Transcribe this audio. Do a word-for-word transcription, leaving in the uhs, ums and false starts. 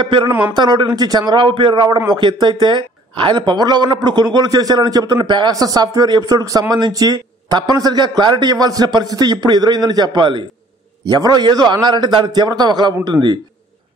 పేరును మమతా నోటి నుంచి చంద్రబాబు పేరు రావడం ఒక ఎత్తు అయితే, ఆయన పవర్లో ఉన్నప్పుడు కొనుగోలు చేశారని చెబుతున్న పెగాసస్ సాఫ్ట్వేర్ ఎపిసోడ్కు సంబంధించి తప్పనిసరిగా క్లారిటీ ఇవ్వాల్సిన పరిస్థితి ఇప్పుడు ఎదురైందని చెప్పాలి. ఎవరో ఏదో అన్నారంటే దాని తీవ్రత ఒకలా ఉంటుంది.